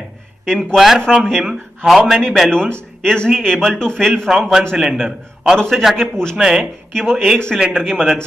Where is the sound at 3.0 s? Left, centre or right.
Centre.